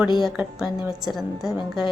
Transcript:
பொடியாக கட் பண்ணி வச்சுருந்த வெங்காய.